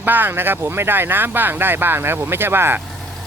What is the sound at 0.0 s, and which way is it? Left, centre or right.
Speech, right.